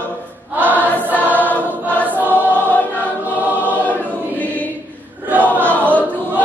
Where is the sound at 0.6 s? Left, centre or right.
Right.